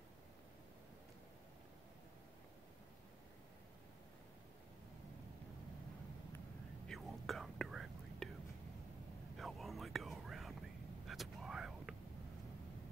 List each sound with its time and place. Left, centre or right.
6.9 s whispering: centre
9.4 s whispering: centre
11.1 s a sound: centre